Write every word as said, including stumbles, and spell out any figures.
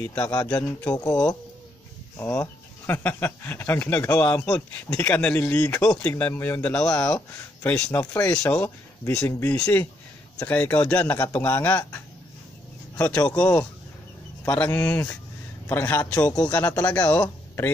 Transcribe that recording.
Kita ka dyan, Choco, oh. Oh. Anong ginagawa mo? Di ka naliligo. Tingnan mo yung dalawa, oh. Fresh na fresh, oh. Busy busy. Tsaka ikaw dyan, nakatunganga. Oh, Choco. Parang, parang hot choco ka na talaga, oh.